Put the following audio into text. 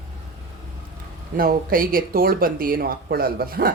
ನಾವು ಕೈಗೆ ತೋಳು ಬಂದು ಏನು ಹಾಕ್ಕೊಳ್ಳಲ್ವಲ್ಲ.